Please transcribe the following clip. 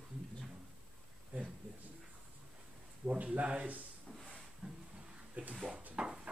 E N, yes. What lies at the bottom.